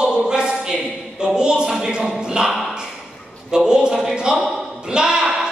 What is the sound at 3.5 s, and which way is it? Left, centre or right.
Speech, centre.